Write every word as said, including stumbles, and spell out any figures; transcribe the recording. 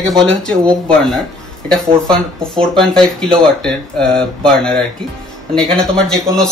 এটাকে বলে হচ্ছে ওক বার্নার। এটা four four point five কিলোওয়াটের burner আর কি। মানে এখানে তোমার যে কোনো।